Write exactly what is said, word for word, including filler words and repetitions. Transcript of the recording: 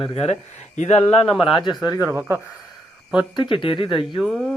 இருக்காரு. இதெல்லாம் நம்ம ராஜேஸ்வரிக்கு ஒரு பக்கம் பத்துக்கிட்டு எரியுது. ஐயோ.